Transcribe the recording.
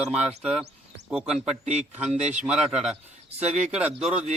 महाराष्ट्र, कोकणपट्टी, खानदेश, मराठवाडा सगळीकडे दररोज.